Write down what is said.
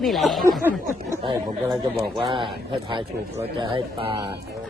นี่แหละ ใช่ผมกำลังจะบอกว่าถ้าทายถูกเราจะให้ปลา